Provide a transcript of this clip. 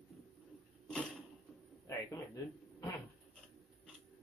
Hey, come here, dude.